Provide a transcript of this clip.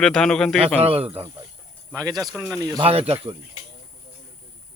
ধান ওখান থেকে পান? হ্যাঁ, সারা বছর ধান পাই। ভাগে চাষ করেন না নিজস্ব? ভাগে চাষ করি।